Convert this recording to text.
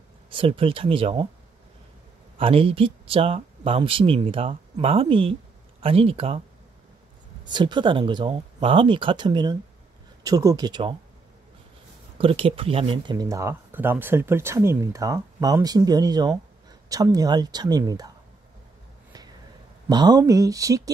슬플 참이죠. 아닐 비자 마음심입니다. 마음이 아니니까 슬프다는 거죠. 마음이 같으면 즐겁겠죠. 그렇게 풀이하면 됩니다. 그 다음 슬플 참입니다. 마음심변이죠. 참여할 참입니다. 마음이 쉽게